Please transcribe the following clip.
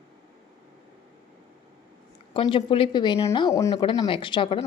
கொஞ்சம் புளிப்பு வேணும்னா ஒன்று கூட நம்ம எக்ஸ்ட்ரா கூட.